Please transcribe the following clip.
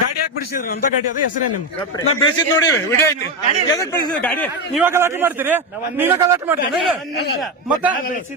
ಗಾಡಿ ಯಾಕೆ ಬಿಡಿಸಿದ್ರಿ? ಅಂತ ಗಾಡಿ ಅದ ಹೆಸರೇ ನಿಮ್ದು? ನಾ ಬೀಳ್ಸಿದ್ ನೋಡಿ, ವಿಡಿಯೋ ಐತಿ. ಎದಕ್ ಬಿಡಿಸಿದ್ರಿ ಗಾಡಿ? ನೀವ ಗಲಾಟೆ ಮಾಡ್ತೀರಿ, ನೀವೇ ಗಲಾಟೆ ಮಾಡ್ತೀರಿ ಮತ್ತೆ.